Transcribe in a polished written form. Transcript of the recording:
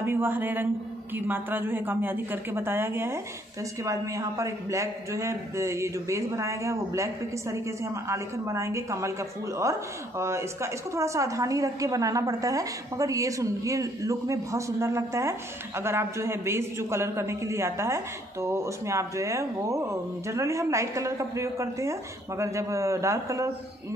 व हरे रंग की मात्रा जो है कम या अधिक करके बताया गया है। तो इसके बाद में यहाँ पर एक ब्लैक जो है ये जो बेस बनाया गया है वो ब्लैक पे किस तरीके से हम आलेखन बनाएंगे, कमल का फूल और इसको थोड़ा सावधानी रख के बनाना पड़ता है, मगर ये लुक में बहुत सुंदर लगता है। अगर आप जो है बेस जो कलर करने के लिए आता है तो उसमें आप जो है वो जनरली हम लाइट कलर का प्रयोग करते हैं, मगर जब डार्क कलर।